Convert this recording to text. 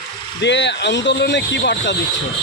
দিয়ে আন্দোলনে কি বার্তা দিচ্ছ?